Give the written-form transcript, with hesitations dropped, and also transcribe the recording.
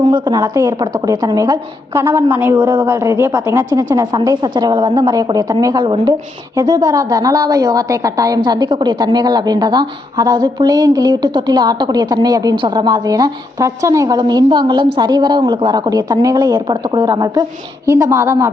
உங்களுக்கு நலத்தை ஏற்படுத்தக்கூடிய தன்மைகள். கணவன் மனைவி உறவுகள் ரீதியாக பார்த்தீங்கன்னா சின்ன சின்ன சண்டை சச்சரவுகள் வந்து மறையக்கூடிய தன்மைகள் உண்டு. எதிர்பாராத தனலாப யோகத்தை கட்டாயம் சந்திக்கக்கூடிய தன்மைகள் அப்படின்றதான். அதாவது பிள்ளையும் கிளி விட்டு தொட்டில் ஆட்டக்கூடிய தன்மை அப்படின்னு சொல்கிற மாதிரியான பிரச்சனைகளும் இன்பங்களும் சரிவர உங்களுக்கு வரக்கூடிய தன்மைகளை ஏற்படுத்தக்கூடிய ஒரு அமைப்பு இந்த மாதம்.